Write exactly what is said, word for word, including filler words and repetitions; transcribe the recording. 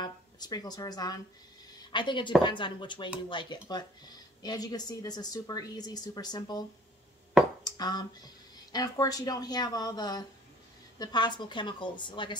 Sprinkles hers on. I think it depends on which way you like it, but as you can see, this is super easy, super simple. Um, and of course, you don't have all the, the possible chemicals. Like I